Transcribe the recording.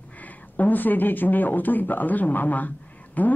Onun söylediği cümleyi olduğu gibi alırım ama bunu